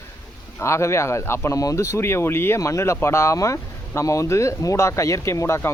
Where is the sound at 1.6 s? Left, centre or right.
Left.